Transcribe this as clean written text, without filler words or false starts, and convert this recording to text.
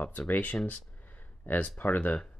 Observations as part of the